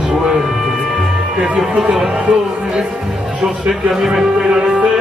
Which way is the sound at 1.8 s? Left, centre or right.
Right.